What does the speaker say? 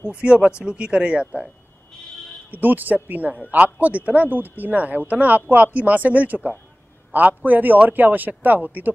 बेवकूफ़ी और बदसलूकी करे जाता है कि दूध से पीना है। आपको जितना दूध पीना है उतना आपको आपकी माँ से मिल चुका है। आपको यदि और की आवश्यकता होती तो।